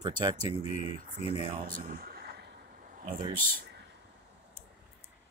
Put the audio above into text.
Protecting the females and others.